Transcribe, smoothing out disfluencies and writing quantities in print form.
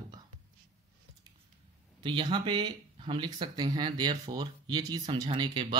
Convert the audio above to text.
होगा। तो यहाँ पे हम लिख सकते हैं देयरफॉर, ये चीज़ समझाने के बाद।